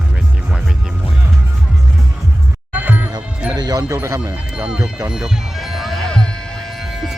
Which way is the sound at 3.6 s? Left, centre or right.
Right.